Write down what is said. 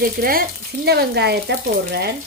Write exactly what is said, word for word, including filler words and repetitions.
இருக்கிற சின்ன வெங்காயத்தை போடுறேன்.